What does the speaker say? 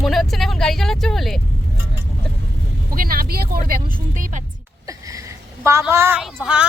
মনে হচ্ছে না এখন গাড়ি চালাচ্ছে বলে। ওকে না বিয়ে করবে এখন শুনতেই পাচ্ছি। বাবা ভাই।